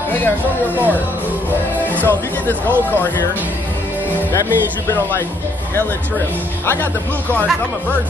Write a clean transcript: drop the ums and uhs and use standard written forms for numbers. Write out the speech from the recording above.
They got show me your card. So if you get this gold card here, that means you've been on like hella trips. I got the blue card because I'm a virgin.